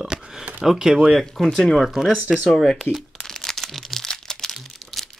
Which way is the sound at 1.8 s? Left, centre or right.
Centre.